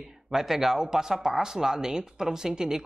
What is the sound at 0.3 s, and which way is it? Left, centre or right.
Speech, centre.